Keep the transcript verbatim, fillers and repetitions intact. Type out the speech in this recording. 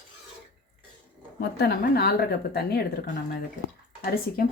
மொத்தம் நம்ம நாலரை கப்பு தண்ணி எடுத்துருக்கோம். நம்ம இதுக்கு அரிசிக்கும்.